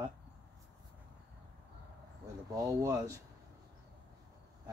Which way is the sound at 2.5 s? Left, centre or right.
Centre.